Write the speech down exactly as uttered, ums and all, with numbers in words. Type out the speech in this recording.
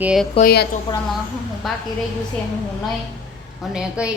કે કયા ચોપડામાં હું હું બાકી રહી ગયું છે, હું હું નહીં, અને કઈ.